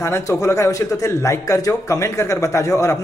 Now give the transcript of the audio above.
खाना चोखो लगायो होशील तो थे लाइक करजो, कमेंट कर कर बताजो और अपना।